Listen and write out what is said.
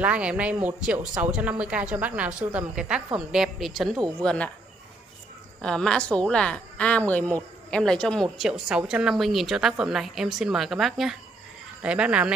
Like ngày hôm nay 1.650.000 cho bác nào sưu tầm cái tác phẩm đẹp để trấn thủ vườn ạ. Mã số là A11, em lấy cho 1.650.000 cho tác phẩm này. Em xin mời các bác nhé. Đấy, bác nào hôm nay.